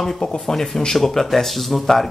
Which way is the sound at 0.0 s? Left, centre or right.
Centre.